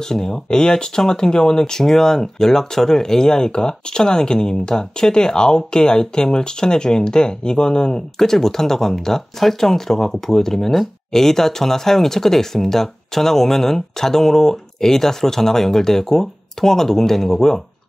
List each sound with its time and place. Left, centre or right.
0.0 s speech: centre